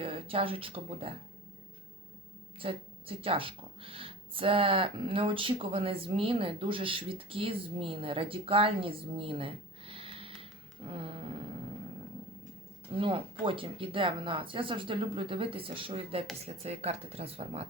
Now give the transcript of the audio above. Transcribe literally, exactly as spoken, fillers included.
Тяжечко буде. Це, це тяжко. Це неочікувані зміни, дуже швидкі зміни, радикальні зміни. М, Ну, потім іде в нас. Я завжди люблю дивитися, що йде після цієї карти трансформації.